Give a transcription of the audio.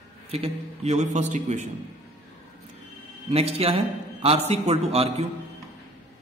ठीक है, ये हो गई first equation. Next क्या है, RC equal to RQ।